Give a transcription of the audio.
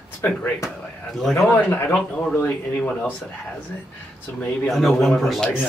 It's been great, by the way. You like it? I don't know really anyone else that has it, so maybe I'm the only one that likes